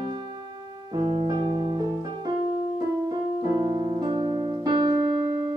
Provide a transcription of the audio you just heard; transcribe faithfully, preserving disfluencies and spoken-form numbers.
(no speech)